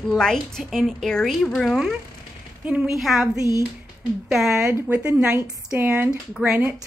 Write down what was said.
Light and airy room. And we have the bed with a nightstand, granite.